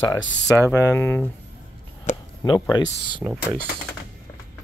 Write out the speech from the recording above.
Size 7. No price, no price.